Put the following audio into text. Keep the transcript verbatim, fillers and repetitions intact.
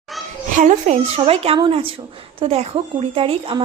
Hello friends, সবাই কেমন আছো? তো দেখো, কুড়ি তারিখ আমার।